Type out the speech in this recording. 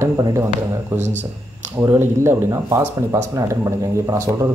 Attend பண்ணிவிட்டு வந்துடுங்க questions. ஒருவேளை இல்லை அப்படின்னா பாஸ் பண்ணி பாஸ் பண்ணி அட்டன் பண்ணிக்கோங்க. இப்போ நான் சொல்கிறது.